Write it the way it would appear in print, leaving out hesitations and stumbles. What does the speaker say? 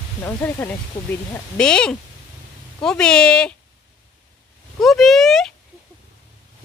Naunsa ni ka si Kubi diha? Bing! Kubi! Kubi!